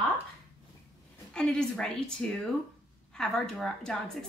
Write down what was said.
And it is ready to have our dogs.